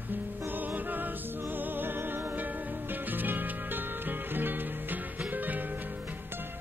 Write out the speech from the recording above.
Corazón.